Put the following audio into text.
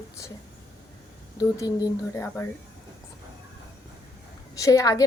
হচ্ছে 2-3 দিন ধরে আবার সেই আগে।